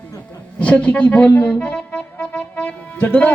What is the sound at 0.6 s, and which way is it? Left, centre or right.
Speech, left.